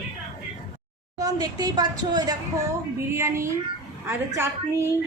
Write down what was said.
দেখতেই পাচ্ছ, এই দেখো বিরিয়ানি আর চাটনি।